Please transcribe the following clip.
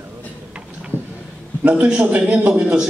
No estoy sosteniendo que esto sea